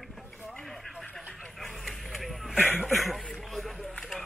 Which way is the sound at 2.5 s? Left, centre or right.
Left.